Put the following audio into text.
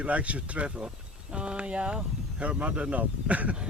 Likes to travel. Yeah. Her mother not.